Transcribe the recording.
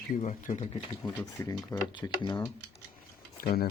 বাচ্চাটাকে ঠিকমতো ফিডিং করাচ্ছে কিনা, কারণ।